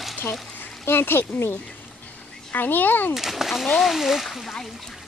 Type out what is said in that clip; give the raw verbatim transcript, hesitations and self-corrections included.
Okay, and take me. I need a, I need a new karate chop.